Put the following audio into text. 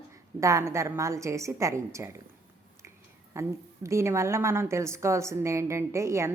దాన ధర్మాలు చేసి తరించాడు. దీనివల్ల మనం తెలుసుకోవాల్సింది ఏంటంటే,